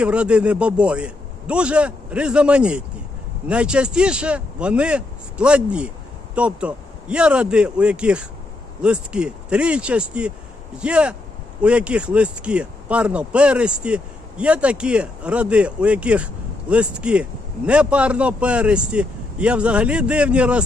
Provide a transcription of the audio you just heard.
Родини бобові дуже різноманітні. Найчастіше вони складні. Тобто є роди, у яких листки трійчасті, є у яких листки парноперисті, є такі роди, у яких листки не парноперисті, є взагалі дивні.